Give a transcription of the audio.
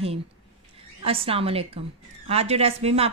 अस्सलाम वालेकुम। आज जो रेसिपी मैं।